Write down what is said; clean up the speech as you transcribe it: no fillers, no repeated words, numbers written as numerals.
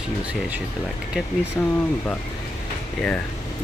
She was here, she'd be like, get me some, but yeah.